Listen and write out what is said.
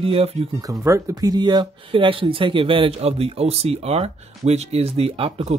You can convert the PDF. You can actually take advantage of the OCR, which is the optical